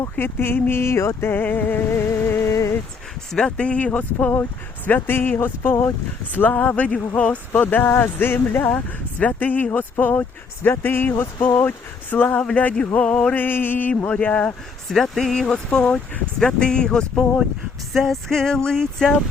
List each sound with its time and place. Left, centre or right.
0.0 s speech: left
1.3 s speech: left
1.9 s music: left
2.5 s a sound: left
3.3 s speech: centre; by 5.4 s left
5.4 s music: left
6.3 s speech: left
12.4 s music: centre
12.9 s speech: left
14.1 s speech: left
14.8 s speech: centre
15.8 s speech: left
16.5 s music: centre